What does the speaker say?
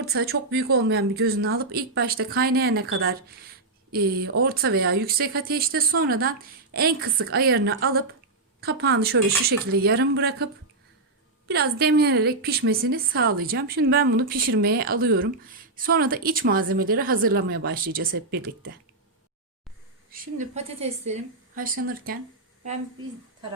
Orta, çok büyük olmayan bir gözünü alıp ilk başta kaynayana kadar orta veya yüksek ateşte, sonradan en kısık ayarını alıp kapağını şöyle şu şekilde yarım bırakıp biraz demlenerek pişmesini sağlayacağım. Şimdi ben bunu pişirmeye alıyorum. Sonra da iç malzemeleri hazırlamaya başlayacağız hep birlikte. Şimdi patateslerim haşlanırken ben bir taraf